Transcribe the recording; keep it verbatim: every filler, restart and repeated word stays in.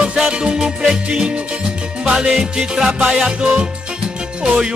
Zé Dungo, um pretinho, um valente trabalhador, foi o